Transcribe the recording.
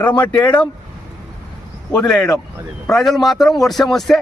ఎర్రమట్టి వేయడం, వదిలేయడం. ప్రజలు మాత్రం వర్షం వస్తే.